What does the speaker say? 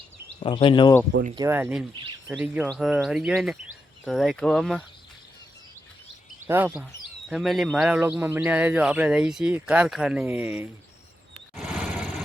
હા ભાઈ, નવો ફોન કહેવાય, લીન સરી ગયો, હરી ગયો ને તો જાય કવામાં. તો ફેમિલી, મારા વ્લોગમાં બન્યા રહેજો. આપણે જઈએ છીએ કારખાને.